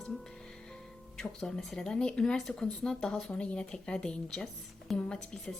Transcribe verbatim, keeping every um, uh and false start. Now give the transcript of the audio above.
Çok zor meseleler. Ne, üniversite konusuna daha sonra yine tekrar değineceğiz. İmam Hatip Lisesi.